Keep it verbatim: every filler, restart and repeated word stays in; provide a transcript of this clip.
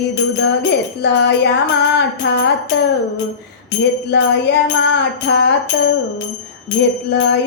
दूध घेतलं या माठात, घेतलं या माठात, घेतलं.